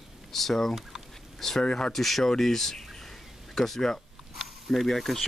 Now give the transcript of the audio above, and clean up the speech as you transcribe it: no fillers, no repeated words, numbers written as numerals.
So it's very hard to show these because, well, maybe I can show.